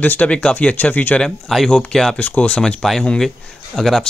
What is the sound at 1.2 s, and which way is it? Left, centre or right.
Speech, centre.